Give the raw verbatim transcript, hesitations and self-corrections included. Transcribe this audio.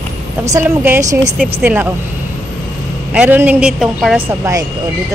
Tapos alam mo guys, yung steps nila, oh. Mayroon din ditong para sa bike. Oh, dito.